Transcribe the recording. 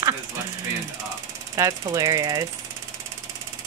Says let's band up. That's hilarious.